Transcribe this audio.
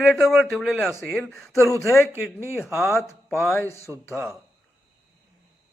व्हेंटिलेटरवर ठेवलेले असेल तर हृदय, किडनी, हात, पाय सुद्धा.